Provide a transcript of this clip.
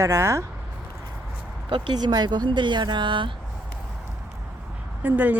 꺾이지 말고 흔들려라. 흔들리.